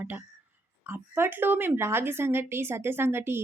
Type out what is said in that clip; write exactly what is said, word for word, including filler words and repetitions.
అప్పట్లో మేము రాగి సంగటి, సద్ద సంగటి.